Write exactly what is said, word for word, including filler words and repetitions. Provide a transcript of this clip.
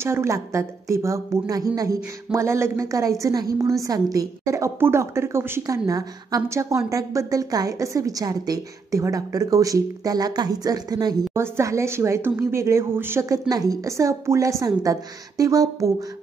विचारू लागतात. तेव्हा अप्पू नाही नाही मला लग्न करायचं नाही म्हणून सांगते. तर अप्पू डॉक्टर कौशिकांना आमच्या कॉन्ट्रॅक्टबद्दल काय असं विचारते. तेव्हा डॉक्टर कौशिक त्याला काहीच अर्थ नाही, बस झाल्याशिवाय तुम्ही वेगळे होऊ शकत नाही असं अप्पूला सांगतात. तेव्हा अप्पू.